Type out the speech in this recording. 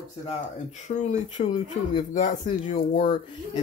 Works it out. And truly, truly, truly, if God sends you a word and